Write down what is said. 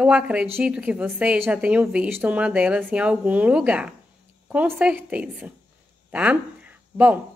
Eu acredito que vocês já tenham visto uma delas em algum lugar, com certeza, tá? Bom,